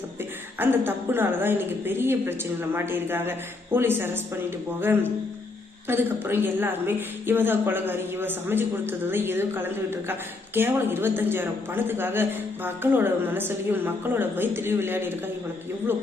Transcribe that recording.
தப்பு. அந்த தப்புனால தான் இன்னைக்கு பெரிய பிரச்சனையில மாட்டியிருக்காங்க. போலீஸ் அரெஸ்ட் பண்ணிட்டு போக அதுக்கப்புறம் எல்லாருமே இவ தான் கொலைகாரி, இவ சமைச்சு கொடுத்தது தான் ஏதோ கலந்து விட்டுருக்கா, கேவலம் 25,000 பணத்துக்காக மக்களோட மனசுலையும் மக்களோட வயிற்றுலையும் விளையாடி இருக்கா, இவனுக்கு எவ்வளோ